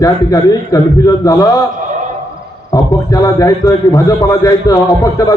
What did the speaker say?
त्या ठिकाणी कन्फ्युजन झालं, अपक्षाला द्यायचं की भाजपाला द्यायचं, अपक्षाला.